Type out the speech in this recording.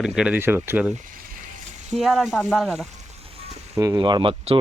ఇంకేడ తీసేది వచ్చు కదా. తీయాలంటే అందాలి కదా. వాడు మచ్చు.